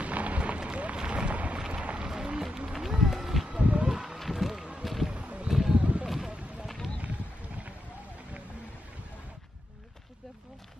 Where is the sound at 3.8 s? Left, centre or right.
Centre.